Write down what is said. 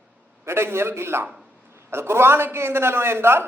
இடைஞ்சல் இல்லாமல். அது குர்ஆனுக்கு எந்த நிலைமை என்றால்.